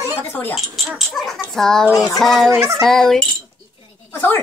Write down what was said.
갑자기 서울이야. 서울, 서울, 서울. 서울.